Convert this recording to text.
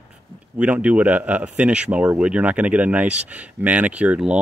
We don't do what a finish mower would. You're not going to get a nice manicured lawn.